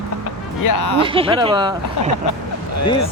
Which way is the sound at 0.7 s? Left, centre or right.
Left.